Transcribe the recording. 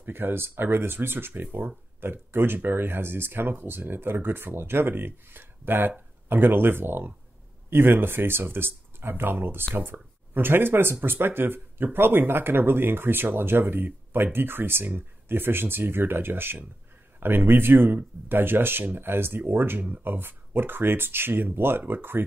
Because I read this research paper that goji berry has these chemicals in it that are good for longevity, that I'm going to live long, even in the face of this abdominal discomfort. From Chinese medicine perspective, you're probably not going to really increase your longevity by decreasing the efficiency of your digestion. I mean, we view digestion as the origin of what creates qi and blood, what creates